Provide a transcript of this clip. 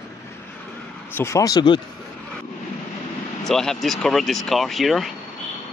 So far, so good. So I have discovered this car here.